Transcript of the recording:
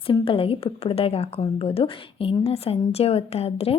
ಸಿಂಪಲಾಗಿ ಪುಟ್ಟ ಪುಟ್ಟದಾಗಿ ಹಾಕ್ಕೊಳ್ಬೋದು. ಇನ್ನು ಸಂಜೆ ಹೊತ್ತಾದರೆ.